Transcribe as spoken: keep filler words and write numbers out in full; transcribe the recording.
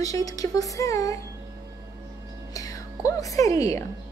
Jeito que você é. Como seria?